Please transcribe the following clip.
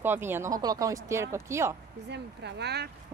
Covinha, nós vamos colocar um esterco aqui, ó. Fizemos pra lá.